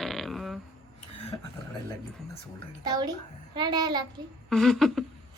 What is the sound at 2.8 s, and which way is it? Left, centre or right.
A child's voice, centre.